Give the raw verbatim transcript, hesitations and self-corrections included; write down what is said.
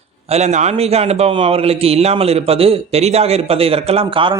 அதில் அந்த ஆன்மீக அனுபவம் அவர்களுக்கு இல்லாமல் இருப்பது, பெரிதாக இருப்பது, இதற்கெல்லாம் காரணம்.